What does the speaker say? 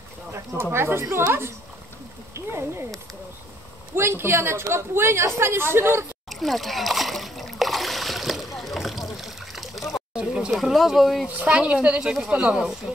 A jesteś strułaś? Nie, nie jest straszne. Płyń, Janeczko, płyń, aż staniesz się nurkiem. No tak. Królową i Wstań i wtedy się zastanowią.